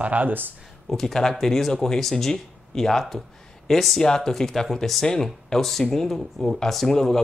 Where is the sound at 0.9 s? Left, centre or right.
Centre.